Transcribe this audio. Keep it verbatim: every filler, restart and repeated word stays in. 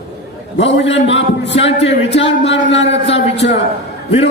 बहुजन महापुरुषांचे विचार मारणाऱ्याचा विचार विरोध.